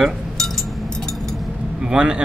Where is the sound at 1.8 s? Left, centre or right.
Centre.